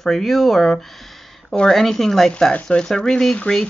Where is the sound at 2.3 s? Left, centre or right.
Left.